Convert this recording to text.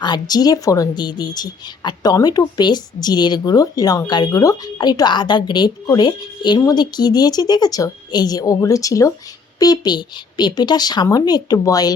আর জিরে ফোড়ন দিয়ে দিয়েছি। আর টমেটো পেস্ট, জিরের গুঁড়ো, লঙ্কার গুঁড়ো আর একটু আদা গ্রেট করে এর মধ্যে কী দিয়েছি দেখেছো? এই যে ওগুলো ছিল পেঁপে। পেঁপেটা সামান্য একটু বয়েল।